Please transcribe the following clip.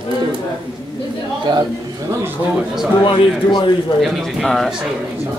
Got it. Do one of these right here. All right.